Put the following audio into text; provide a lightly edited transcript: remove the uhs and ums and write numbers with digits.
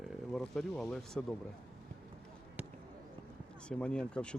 Воротарю, але все добре. Симоненко в